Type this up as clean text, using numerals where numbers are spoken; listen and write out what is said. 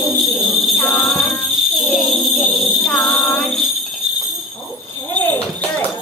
Ding dong, ding ding dong. Okay, good.